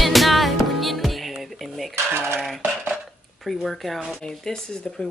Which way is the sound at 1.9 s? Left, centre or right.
Right.